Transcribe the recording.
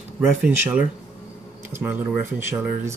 Redfin Sheller. That's my little Redfin Sheller. This